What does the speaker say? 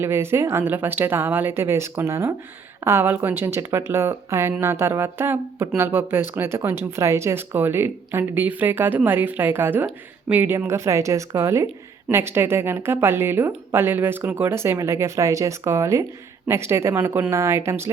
వేసి అందులో ఫస్ట్ అయితే ఆవాలు అయితే వేసుకున్నాను. ఆవాలు కొంచెం చిటపట్లు అయిన తర్వాత పుట్నాల పప్పు వేసుకుని అయితే కొంచెం ఫ్రై చేసుకోవాలి. అంటే డీప్ ఫ్రై కాదు, మరీ ఫ్రై కాదు, మీడియంగా ఫ్రై చేసుకోవాలి. నెక్స్ట్ అయితే కనుక పల్లీలు వేసుకుని కూడా సేమ్ ఇలాగే ఫ్రై చేసుకోవాలి. నెక్స్ట్ అయితే మనకున్న ఐటమ్స్లో.